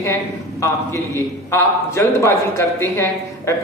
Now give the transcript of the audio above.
हैं आपके लिए। आप जल्दबाजी करते हैं।